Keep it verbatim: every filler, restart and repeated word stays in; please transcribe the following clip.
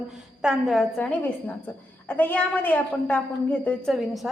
तांदळाचं आणि बेसनाचं. आता यामध्ये आपण टाकून घेतोय चवीनुसार.